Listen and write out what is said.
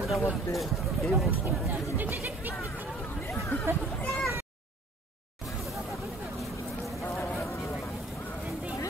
玉って競馬。